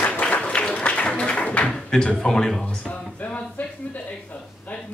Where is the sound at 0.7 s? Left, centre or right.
Left.